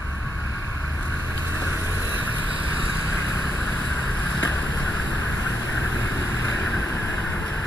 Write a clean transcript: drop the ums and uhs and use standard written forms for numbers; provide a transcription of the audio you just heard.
(no speech)